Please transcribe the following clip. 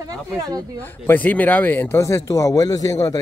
Pues sí. Pues sí, mira, ve, entonces tus abuelos siguen con la tradición.